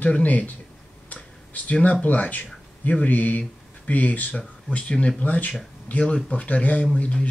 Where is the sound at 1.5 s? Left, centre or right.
Left.